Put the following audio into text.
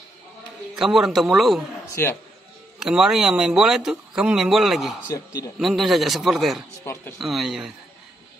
Kamu orang Tomolou? Siap. Kemarin yang main bola itu, kamu main bola lagi? Siap, tidak. Nonton saja, supporter? Supporter. Oh iya.